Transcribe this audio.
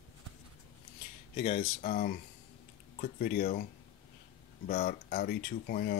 Hey guys, quick video about Oudie 2.0